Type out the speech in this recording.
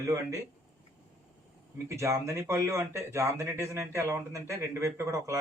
పళ్ళు అండి. మీకు జామ్దని పళ్ళు అంటే, జామ్దని డిజైన్ అంటే ఎలా ఉంటుందంటే రెండు వైపులు కూడా ఒకలా.